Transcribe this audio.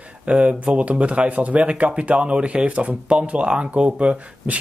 Bijvoorbeeld een bedrijf dat werkkapitaal nodig heeft of een pand wil aankopen.